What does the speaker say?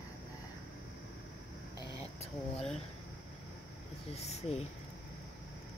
At all. As you see.